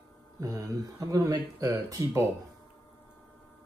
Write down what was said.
And I'm going to make a tea bowl.